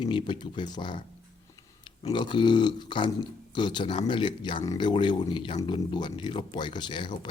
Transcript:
มีประจุไฟฟ้า นั่นก็คือการเกิดสนามแม่เหล็กอย่างเร็วๆนี่อย่างด่วนๆที่เราปล่อยกระแสเข้าไป